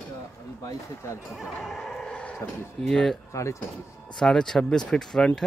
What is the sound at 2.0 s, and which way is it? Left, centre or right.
Dog, centre.